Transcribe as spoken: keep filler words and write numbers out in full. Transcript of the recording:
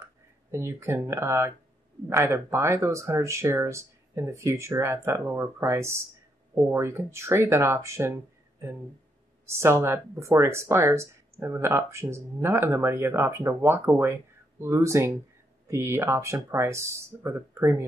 Then you can uh, either buy those hundred shares in the future at that lower price, or you can trade that option and sell that before it expires. And when the option is not in the money, you have the option to walk away losing the option price or the premium.